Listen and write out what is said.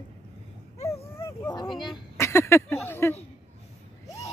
Sabi niya.